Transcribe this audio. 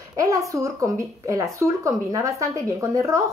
El azul combina bastante bien con el rojo.